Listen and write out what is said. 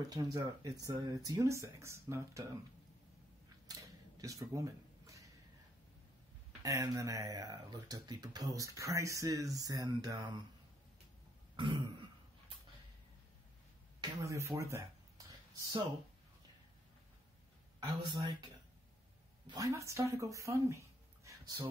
It turns out it's unisex, not just for women. And then I looked up the proposed prices and can't really afford that. So I was like, why not start a GoFundMe? So